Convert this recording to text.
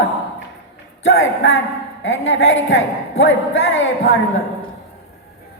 Do it, man. என்ன வேடிக்கை? போய் வேலையை பாருங்கள்.